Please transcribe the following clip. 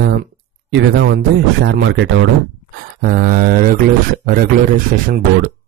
இதுதான் வந்து ஷேர் மார்க்கெட்டோட ரெகுலரைசேஷன் போர்டு.